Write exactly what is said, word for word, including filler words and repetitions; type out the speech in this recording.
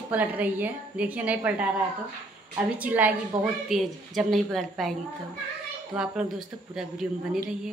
पलट रही है, देखिए नहीं पलटा रहा है तो अभी चिल्लाएगी बहुत तेज जब नहीं पलट पाएगी तो। तो आप लोग दोस्तों पूरा वीडियो में बने रहिए।